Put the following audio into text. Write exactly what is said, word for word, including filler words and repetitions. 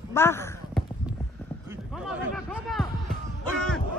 Bak.